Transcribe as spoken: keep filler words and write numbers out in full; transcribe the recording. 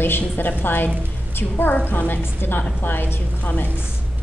Regulations that applied to horror comics did not apply to comics.